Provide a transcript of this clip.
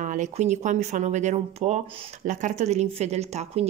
Quindi qua mi fanno vedere un po' la carta dell'infedeltà, quindi.